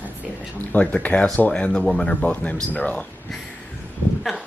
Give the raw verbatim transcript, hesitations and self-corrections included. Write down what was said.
That's the official name. Like the castle and the woman are both named Cinderella. No.